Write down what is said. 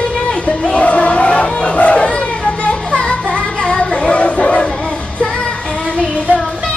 描いた道はやがて暴かれる定めさえ認め。